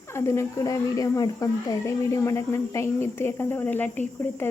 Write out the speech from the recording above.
ಅದನ್ನು ಕೂಡ ವೀಡಿಯೋ ಮಾಡ್ಕೊತಾ ಇದ್ದೆ. ವೀಡಿಯೋ ಮಾಡೋಕ್ಕೆ ನಂಗೆ ಟೈಮ್ ಇತ್ತು, ಯಾಕಂದರೆ ಅವರೆಲ್ಲ ಟೀ ಕುಡಿತಾ.